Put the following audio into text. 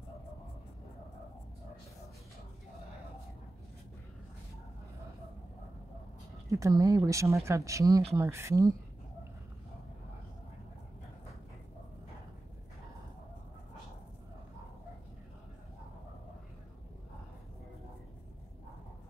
Aqui também vou deixar marcadinha com marfim.